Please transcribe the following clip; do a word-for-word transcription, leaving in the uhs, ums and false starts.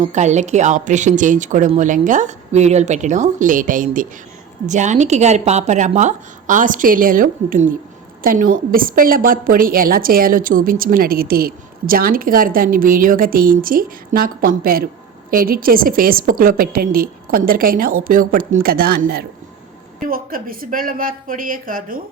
కళ్ళకి ఆపరేషన్ చేయించుకోవడం మూలంగా వీడియోలు పెట్టడం లేట్ అయింది. జానకి గారి పాప రమ ఆస్ట్రేలియాలో ఉంటుంది. తను బిసిబేళాబాత్ పొడి ఎలా చేయాలో చూపించమని అడిగితే జానకి గారు దాన్ని వీడియోగా తీయించి నాకు పంపారు. ఎడిట్ చేసి ఫేస్బుక్లో పెట్టండి, కొందరికైనా ఉపయోగపడుతుంది కదా అన్నారు. ఒక్క బిసిబెళ్ళబాత్ పొడియే కాదు.